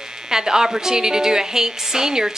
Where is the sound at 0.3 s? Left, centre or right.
Centre.